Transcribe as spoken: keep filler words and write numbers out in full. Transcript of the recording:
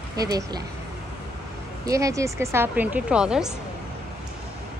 ये देख लें, ये है जी इसके साथ प्रिंटेड ट्राउज़र्स।